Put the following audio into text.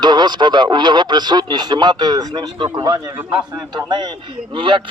До Господа у його присутності, мати з ним спілкування, відносини, то в неї ніяк.